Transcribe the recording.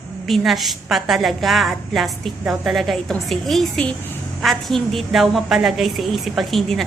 Binash pa talaga at plastic daw talaga itong si AC at hindi daw mapalagay si AC pag hindi.